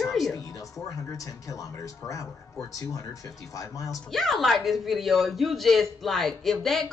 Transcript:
Top speed of 410 kilometers per hour or 255 miles per Y'all like this video. If you just like, if that